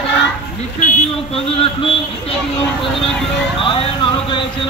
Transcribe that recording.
నిత్య జీవం పొందినట్లు ఆయన అనుగ్రహించిన.